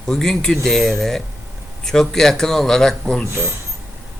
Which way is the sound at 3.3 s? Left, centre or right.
Right.